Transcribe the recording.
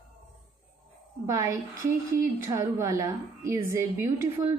By Keki Daruwalla is a beautiful